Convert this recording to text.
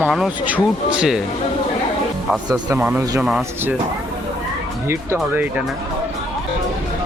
মানুষ ছুটছে, আস্তে আস্তে মানুষজন আসছে, ভিড় তো হবে এই ট্রেনে।